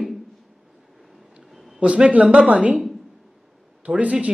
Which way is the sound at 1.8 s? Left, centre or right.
Right.